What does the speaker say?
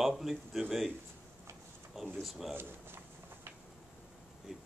Public debate on this matter. A